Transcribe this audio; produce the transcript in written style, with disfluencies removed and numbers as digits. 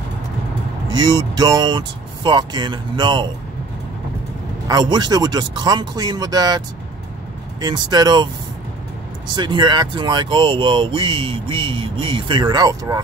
You don't fucking know. I wish they would just come clean with that instead of sitting here acting like, oh, well, we figure it out through our